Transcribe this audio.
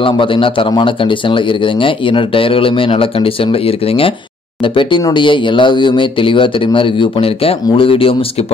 எல்லாம் பார்த்தீங்கன்னா தரமான கண்டிஷனில் இருக்குதுங்க. இரண்டு டயர்களுமே நல்ல கண்டிஷனில் இருக்குதுங்க. இந்த பெட்டினுடைய எல்லா வியூவுமே தெளிவாக தெரியுற மாதிரி வியூ பண்ணியிருக்கேன். முழு வீடியோவும் ஸ்கிப்.